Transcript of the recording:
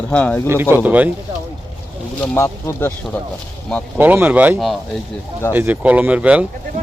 হ্যাঁ, এগুলো কত ভাই? এগুলো মাত্র 150 টাকা। মাত্র। কলমের ভাই? হ্যাঁ, এই যে কলমের বেল।